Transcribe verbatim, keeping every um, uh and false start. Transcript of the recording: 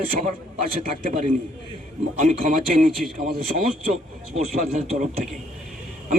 সবার পাশে থাকতে পারিনি, আমি ক্ষমা চেয়ে নিচ্ছি আমাদের সমস্ত স্পোর্টস পার্সনের তরফ থেকে। আমি।